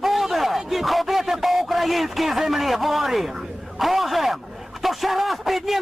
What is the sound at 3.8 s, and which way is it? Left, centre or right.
A man's voice, centre.